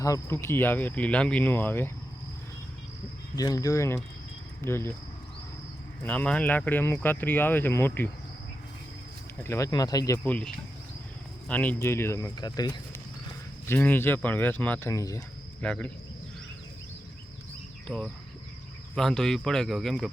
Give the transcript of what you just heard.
હાવ ટૂંકી આવે, એટલી લાંબી ન આવે. જેમ જોઈએ ને એમ જોઈ લ્યો. અને આમાં લાકડી અમુક કાતરી આવે છે મોટી, એટલે વચમાં થઈ જાય પોલીસ. આની જ જોઈ લ્યો તમે, કાતરી ઝીણી છે પણ વેસ માથેની છે લાકડી. તો વાંધો એ પડે કે કેમ કે.